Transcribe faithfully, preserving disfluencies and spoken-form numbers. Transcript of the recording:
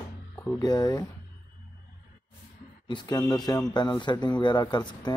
खुल गया है। इसके अंदर से हम पैनल सेटिंग वगैरह कर सकते हैं।